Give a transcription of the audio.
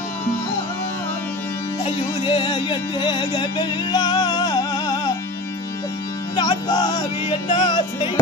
ஐயுதே என் தேகமெல்லாம் நான் பாவி என்ன.